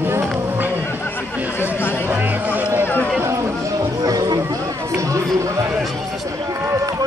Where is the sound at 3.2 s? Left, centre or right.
Right.